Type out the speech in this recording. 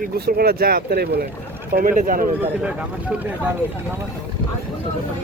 গোসল করা যায় আপনারাই বলেন, কমেন্টে জানাবেন তাড়াতাড়ি।